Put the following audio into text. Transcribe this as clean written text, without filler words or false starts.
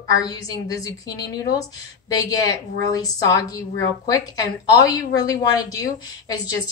Are using the zucchini noodles, they get really soggy real quick, and all you really want to do is just